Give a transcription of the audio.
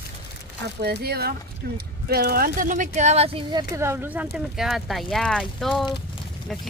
Ah, pues sí, ¿verdad? Pero antes no me quedaba así, fíjate, la blusa antes me quedaba tallada y todo. Aquí.